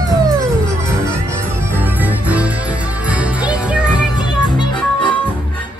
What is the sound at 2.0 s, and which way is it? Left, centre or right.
Music, centre.